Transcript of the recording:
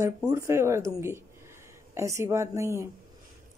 भरपूर फेवर दूंगी, ऐसी बात नहीं है।